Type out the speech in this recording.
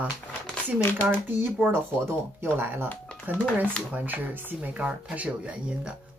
西梅干第一波的活动又来了，很多人喜欢吃西梅干，它是有原因的。